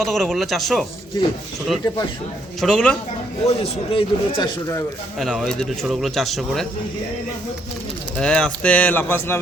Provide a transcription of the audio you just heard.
কত করে বললো? 400? কি? ছোট। এটা 500। ছোটোগুলো? ওই যে ছোটো, এই দুটো 400 টাকা করে। হ্যাঁ না, ওই দুটো ছোটোগুলো 400 করে। হ্যাঁ, আস্তে লাফাস না।